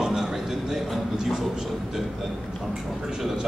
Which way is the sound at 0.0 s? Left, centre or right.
Centre.